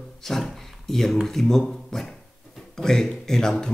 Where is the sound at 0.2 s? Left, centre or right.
Centre.